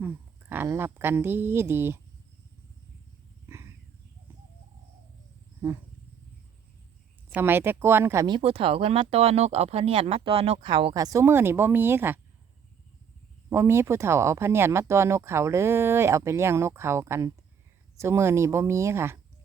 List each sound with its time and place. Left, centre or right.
0.0 s speech: centre
3.5 s wild animals: centre
5.6 s speech: centre
7.3 s speech: centre
13.5 s speech: centre